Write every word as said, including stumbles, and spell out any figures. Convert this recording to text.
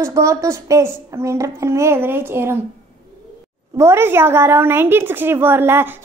Go to space அப்படின்ற பெருமையை இவரே சேரும். போரிஸ் யாகாரவ் நைன்டீன் சிக்ஸ்டி ஃபோரில்.